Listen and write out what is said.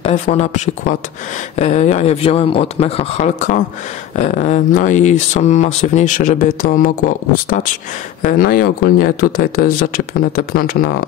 Evo na przykład. Ja je wziąłem od Mecha Hulka. No i są masywniejsze, żeby to mogło ustać. No i ogólnie tutaj to jest zaczepione te pnącza na